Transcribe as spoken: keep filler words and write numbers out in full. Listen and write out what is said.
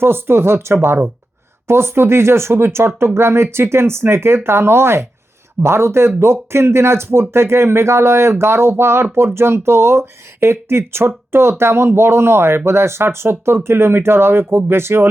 প্রস্তুত হচ্ছে ভারত। প্রস্তুতি যে শুধু চট্টগ্রামের চিকেনস নেকে তা নয়, ভারতের দক্ষিণ দিনাজপুর থেকে মেঘালয়ের গারো পাহাড় পর্যন্ত একটি ছোট্ট, তেমন বড় নয়, বোধহয় ষাট সত্তর কিলোমিটার হবে খুব বেশি হলে।